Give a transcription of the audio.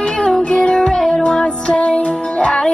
You get a red wine stain out.